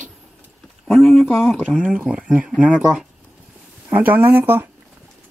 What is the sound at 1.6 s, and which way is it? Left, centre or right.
Speech, centre.